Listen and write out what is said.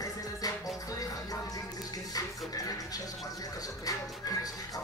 They say the dope on fleek. I know these niggas get sick of me. Chasing my neck 'cause a meal a piece.